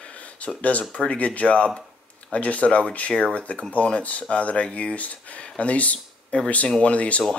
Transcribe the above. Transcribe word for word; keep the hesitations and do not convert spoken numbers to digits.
So it does a pretty good job. I just thought I would share with the components uh, that I used. And these, every single one of these will